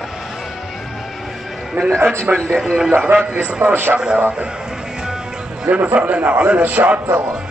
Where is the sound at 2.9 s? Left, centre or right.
Right.